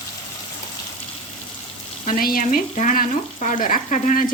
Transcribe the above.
અને અહીંયા મેં ધાણાનો પાવડર, આખા ધાણા.